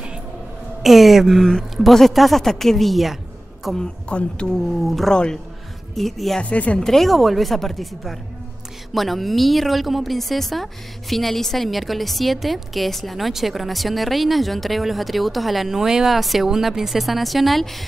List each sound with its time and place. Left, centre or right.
0.8 s a woman's voice: centre
3.8 s a woman's voice: centre
4.8 s a woman's voice: centre
6.4 s a woman's voice: centre
6.8 s a woman's voice: centre